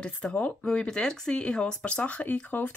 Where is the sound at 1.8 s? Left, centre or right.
Left.